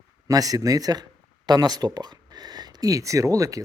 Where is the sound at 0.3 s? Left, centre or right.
Right.